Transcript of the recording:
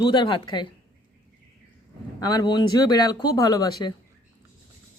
দুধ আর ভাত খায়। আমার বোনঝিও বিড়াল খুব ভালোবাসে।